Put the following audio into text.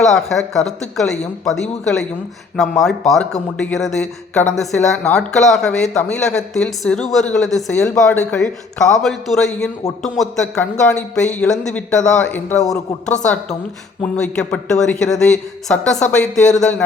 கருத்துக்களையும் பதிவுகளையும் நம்மால் பார்க்க முடிகிறது. கடந்த சில நாட்களாகவே தமிழகத்தில் சிறுவர்களது செயல்பாடுகள் காவல்துறையின் ஒட்டுமொத்த கண்காணிப்பை இழந்துவிட்டதா என்ற ஒரு குற்றச்சாட்டும் முன்வைக்கப்பட்டு வருகிறது. சட்டசபை தேர்தல்.